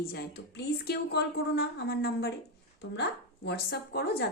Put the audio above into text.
যায়। তো প্লিজ কেউ কল করো না আমার নাম্বারে, তোমরা হোয়াটসঅ্যাপ করো।